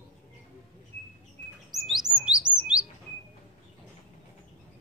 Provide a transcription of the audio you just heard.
(no speech)